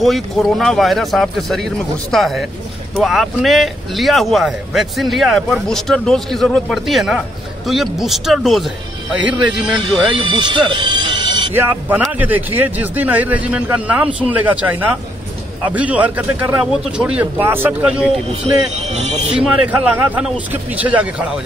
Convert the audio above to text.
कोई corona virus आपके शरीर में घुसता है तो आपने लिया हुआ है, वैक्सीन लिया है, पर बूस्टर डोज की जरूरत पड़ती है ना, तो ये बूस्टर डोज है। अहीर रेजिमेंट जो है ये बूस्टर है। ये आप बना के देखिए, जिस दिन अहीर रेजिमेंट का नाम सुन लेगा चाइना, अभी जो हरकतें कर रहा है वो तो छोड़िए, 62 का जो उसने सीमा रेखा लगा था ना, उसके पीछे जाके खड़ा हो।